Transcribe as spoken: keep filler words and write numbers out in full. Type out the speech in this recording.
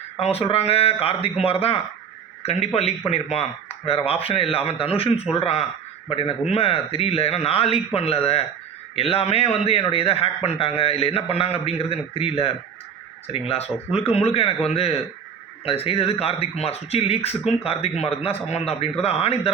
அவங்க சொல்கிறாங்க, கார்த்திக் குமார் தான் கண்டிப்பாக லீக் பண்ணியிருப்பான், வேறு ஆப்ஷனே இல்லை, அவன் தனுஷ்னு சொல்கிறான், பட் எனக்கு உண்மை தெரியல, ஏன்னா நான் லீக் பண்ணல, அதை எல்லாமே வந்து என்னுடைய இதை ஹேக் பண்ணிட்டாங்க, இல்லை என்ன பண்ணாங்க அப்படிங்கிறது எனக்கு தெரியல, சரிங்களா? ஸோ முழுக்க முழுக்க எனக்கு வந்து அதை செய்தது கார்த்திக் குமார், சுச்சி லீக்ஸுக்கும் கார்த்திக் குமாருக்கும் தான் சம்மந்தம் அப்படின்றத ஆணித்தர.